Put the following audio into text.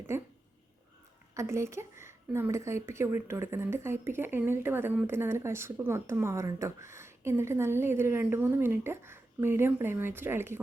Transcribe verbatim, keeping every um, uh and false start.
അതിലേക്ക് നമ്മുടെ കയ്പ്പിക്ക കൂടി ഇട്ട് കൊടുക്കുന്നുണ്ട്. കയ്പ്പിക്ക എണ്ണയിലിട്ട് വതങ്ങുമ്പോൾ തന്നെ അതിന് കശപ്പ് മൊത്തം മാറും കേട്ടോ. എന്നിട്ട് നല്ല ഇതിൽ രണ്ട് മൂന്ന് minute medium flame വെച്ചിട്ട് ഇളക്കി.